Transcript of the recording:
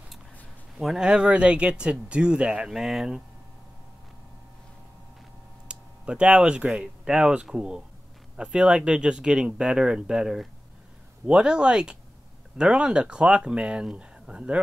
Whenever they get to do that, man. But that was great. That was cool. I feel like they're just getting better and better. What a, like, they're on the clock, man. They're